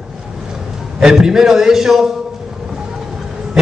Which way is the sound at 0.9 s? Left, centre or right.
Centre.